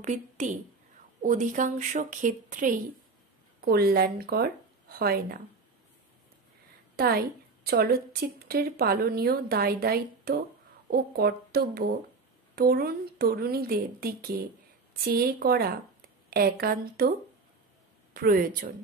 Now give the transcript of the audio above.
প্রবৃত্তি অধিকাংশ ক্ষেত্রেই কল্যাণকর হয় না। তাই চলচ্চিত্রের পালনীয় দায় দায়িত্ব ও কর্তব্য তরুণ তরুণীদের দিকে চেয়ে করা একান্ত প্রয়োজন।